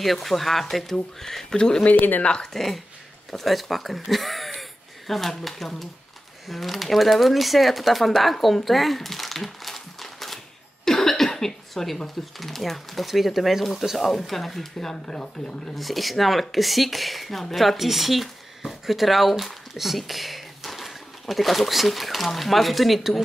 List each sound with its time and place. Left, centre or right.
0.0 s speech: centre; by 1.9 s left
1.9 s speech: left
2.2 s speech: left
2.5 s speech: centre
10.9 s cough: centre
12.4 s speech: centre
15.7 s speech: centre